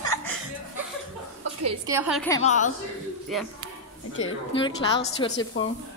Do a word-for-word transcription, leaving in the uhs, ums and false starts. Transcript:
Okay, skal jeg holde kameraet? Ja. Okay, nu er det Claras tur til at prøve.